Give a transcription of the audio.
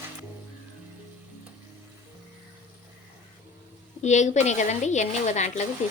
ఏగిపోయినాయి కదండి, ఇవన్నీ ఒక దాంట్లోకి.